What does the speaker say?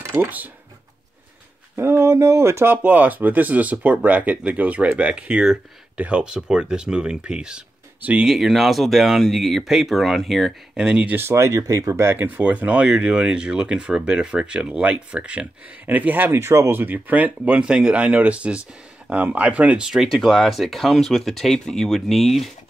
Whoops. Oh no, a top lost, but this is a support bracket that goes right back here to help support this moving piece. So you get your nozzle down and you get your paper on here, and then you just slide your paper back and forth, and all you're doing is you're looking for a bit of friction, light friction. And if you have any troubles with your print, one thing that I noticed is I printed straight to glass. It comes with the tape that you would need.